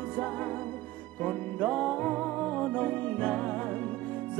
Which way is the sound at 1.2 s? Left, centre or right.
Centre.